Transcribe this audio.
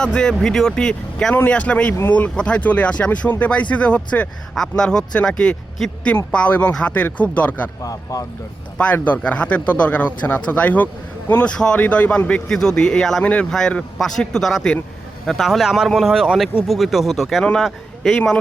যে ভিডিওটি কেন নিয়ে আসলাম এই মূল কথায় চলে আসি। আমি শুনতে পাইছি যে হচ্ছে আপনার হচ্ছে নাকি কৃত্রিম পাও এবং হাতের খুব দরকার, পায়ের দরকার, হাতের তো দরকার হচ্ছে না। আচ্ছা যাই হোক, কোনো সহৃদয়বান ব্যক্তি যদি এই আলামিনের ভাইয়ের পাশে একটু দাঁড়াতেন তাহলে আমার মনে হয় অনেক উপকৃত হতো। কেননা এই মানুষ।